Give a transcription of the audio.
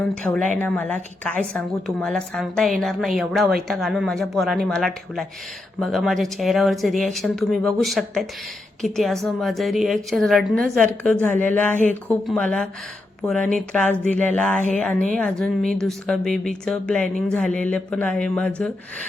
ठेवलाय ना मला की काय सांगू तुम्हाला, सांगता येणार नाही. एवढा वैताग आणून माझ्या पोराने मला ठेवलाय. बघा, माझ्या चेहऱ्यावरचे रिॲक्शन तुम्ही बघू शकतायत, किती असं माझं रिॲक्शन रडण्यासारखं झालेलं आहे. खूप मला पोरांनी त्रास दिलेला आहे आणि अजून मी दुसरं बेबीचं प्लॅनिंग झालेलं पण आहे माझं.